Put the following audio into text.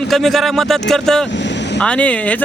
कमी करायला मदत करतं आणि ह्याचं.